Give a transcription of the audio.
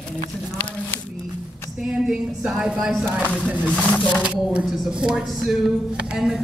And it's an honor to be standing side by side with him as we go forward to support Sue and the